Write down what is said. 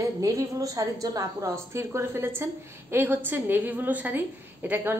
Navy blue শাড়ির জন্য আপুরা অস্থির করে ফেলেছেন। এই হচ্ছে নেভি ব্লু শাড়ি, এটাকে অনেক।